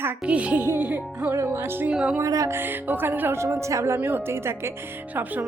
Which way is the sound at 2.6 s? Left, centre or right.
Right.